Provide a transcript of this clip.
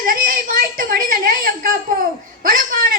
வெறியை மாய்த்து மனித நேயம் காப்போம். வளமான.